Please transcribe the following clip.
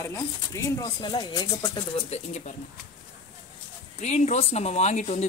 பாருங்க, க்ரீன் ரோஸ்லலாம் ஏகப்பட்டது வருது. இங்கே பாருங்க, க்ரீன் ரோஸ் நம்ம வாங்கிட்டு வந்து